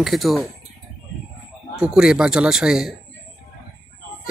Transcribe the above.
কাঙ্ক্ষিত পুকুরে বা জলাশয়ে।